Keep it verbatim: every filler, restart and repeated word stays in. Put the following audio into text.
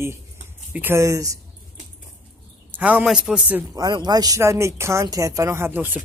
Because how am I supposed to, I don't, why should I make content if I don't have no support?